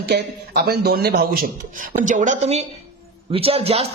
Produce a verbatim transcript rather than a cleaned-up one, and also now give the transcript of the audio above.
आहेत, आपण दोनने भागू शकतो. पण जेवढा तुम्ही विचार जास्त.